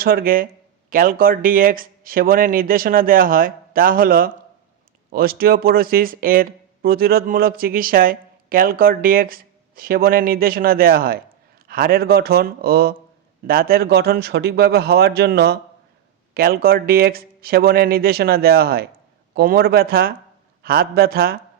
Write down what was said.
উপসর্গে ক্যালকর dx সেবনের নির্দেশনা দেওয়া হয় তা হল অস্টিওপোরোসিস এর প্রতিরোধমূলক চিকিৎসায় ক্যালকর ডিএক্স সেবনের নির্দেশনা দেওয়া হয়। হাড়ের গঠন ও দাঁতের গঠন সঠিকভাবে হওয়ার জন্য ক্যালকর ডিএক্স সেবনের নির্দেশনা দেওয়া হয়। কোমর ব্যথা, হাত ব্যথা।